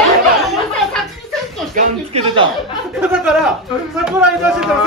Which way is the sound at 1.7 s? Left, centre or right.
Centre.